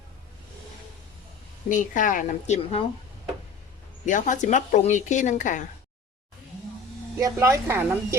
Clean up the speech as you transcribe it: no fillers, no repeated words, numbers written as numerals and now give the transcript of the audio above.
นี่ค่ะน้ำจิ้มเฮา เดี๋ยวเฮาสิมาปรุงอีกที่นึงค่ะ เรียบร้อยค่ะน้ำจิ้ม